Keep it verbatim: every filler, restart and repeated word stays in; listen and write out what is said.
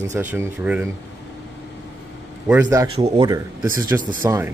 In session, forbidden. Where's the actual order? This is just the sign.